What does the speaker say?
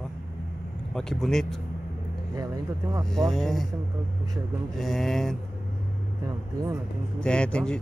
Ó que bonito. Ela ainda tem uma porta aí que você não tá enxergando direito. É. Tem antena, tem tudo. Tem.